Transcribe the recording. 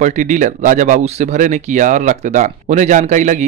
Dealer Raja Babu Shivhare ने किया रक्तदान। उन्हें जानकारी लगी।